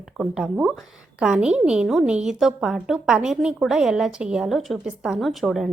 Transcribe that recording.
పెట్టుకుంటాము. కానీ నేను నెయ్యితో పాటు పనీర్ని కూడా ఎలా చేయాలో చూపిస్తాను చూడండి.